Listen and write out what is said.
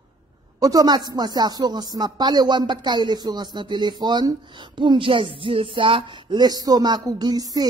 Otomatikman se a Florence m ap pale, wè m pa t ka rele Florence nan telefòn pou m just di l sa, lestomak ou glise.